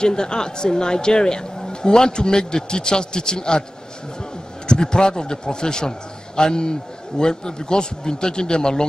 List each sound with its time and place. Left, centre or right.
0.0 s a man's voice: left
4.6 s a man's voice: left